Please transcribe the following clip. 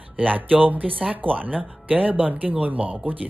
Là chôn cái xác của ảnh á kế bên cái ngôi mộ của chị.